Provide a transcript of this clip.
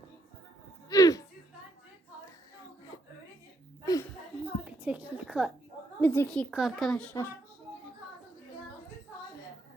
Bir dakika. Bir dakika arkadaşlar.